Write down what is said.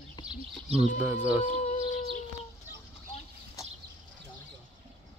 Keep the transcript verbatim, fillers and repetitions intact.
Viņš beidzās.